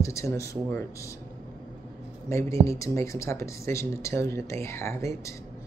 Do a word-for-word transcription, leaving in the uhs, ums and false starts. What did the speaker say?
The Ten of Swords. Maybe they need to make some type of decision to tell you that they have it.